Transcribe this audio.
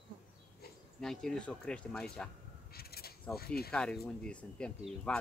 Ne-am chinuit să o creștem aici. Sau fiecare unde suntem pe.